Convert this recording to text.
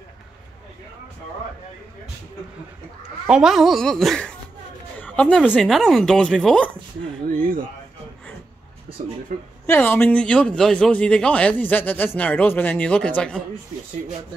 Oh wow! Look, look. I've never seen that on the doors before. Yeah, me either. That's something different. Yeah, I mean, you look at those doors, you think, oh, yeah, that's narrow doors, but then you look, it's like, There used to be a seat right there.